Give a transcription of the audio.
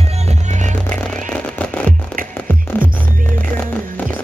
Used to be a brown.